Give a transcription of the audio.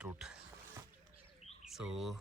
Route. So.